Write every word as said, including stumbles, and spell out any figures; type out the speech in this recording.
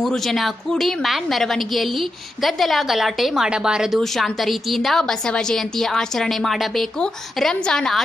ಮೂರು ಜನ ಕೂಡಿ ಮ್ಯಾನ್ ಮೆರವಣಿಗೆಯಲ್ಲಿ ಗದ್ದಲ ಗಲಾಟೆ ಮಾಡಬಾರದು. ಶಾಂತ ರೀತಿಯಿಂದ ಬಸವ ಜಯಂತಿ ಆಚರಣೆ ಮಾಡಬೇಕು. ರಂಜಾನ್.